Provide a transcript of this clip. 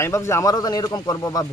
আমি ভাবছি আমারও জানি এরকম করবো বা।